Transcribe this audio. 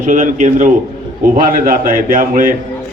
संशोधन केंद्र उभारले जात आहे. त्यामुळे.